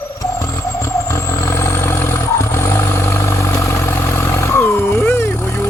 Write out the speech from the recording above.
เอ้ยบ่อยู่